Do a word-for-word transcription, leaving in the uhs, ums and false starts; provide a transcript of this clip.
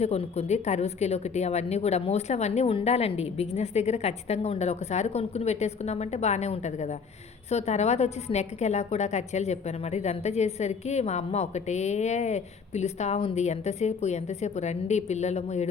కొనుక్కుంది. కరువు స్కేల్ ఒకటి, అవన్నీ కూడా మోస్ట్లీ అవన్నీ ఉండాలండి బిగినర్స్ దగ్గర, ఖచ్చితంగా ఉండాలి. ఒకసారి కొనుక్కుని పెట్టేసుకున్నామంటే బాగానే ఉంటుంది కదా. సో తర్వాత వచ్చేసి నెక్కి ఎలా కూడా కట్ చేయాలి చెప్పాను అనమాట. ఇదంతా చేసేసరికి మా అమ్మ ఒకటే పిలుస్తూ ఉంది, ఎంతసేపు ఎంతసేపు రండి పిల్లలము.